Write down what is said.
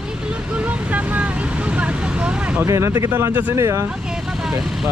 Beli telur gulung sama itu bakso goreng. Oke, nanti kita lanjut sini ya. Oke, bye-bye. Oke, bye.